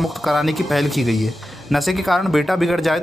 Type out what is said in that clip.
मुक्त कराने की पहल की गई है। नशे के कारण बेटा बिगड़ जाए।